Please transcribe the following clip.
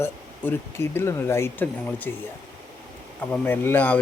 ഒരു കിടിലനൊരു ഐറ്റം ഞങ്ങൾ ചെയ്യുക. അപ്പം എല്ലാവരും.